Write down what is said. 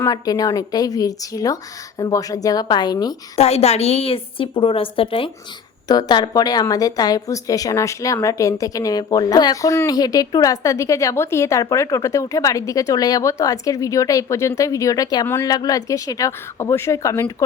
আর ট্রেনে অনেকটাই ভিড় ছিল, বসার জায়গা পাইনি, তাই দাঁড়িয়েই এসেছি পুরো রাস্তাটায়। তো তারপরে আমাদের তাহিরপুর স্টেশন আসলে আমরা ট্রেন থেকে নেমে পড়লাম। তো এখন হেঁটে একটু রাস্তার দিকে যাব, দিয়ে তারপরে টোটোতে উঠে বাড়ির দিকে চলে যাব। তো আজকের ভিডিওটা এই পর্যন্তই। ভিডিওটা কেমন লাগলো আজকে সেটা অবশ্যই কমেন্ট।